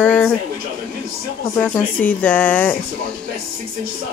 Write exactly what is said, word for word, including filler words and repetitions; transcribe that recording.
Hope y'all can see that.